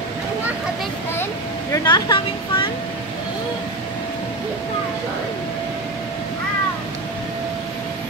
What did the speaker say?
I'm not having fun. You're not having fun? Ow.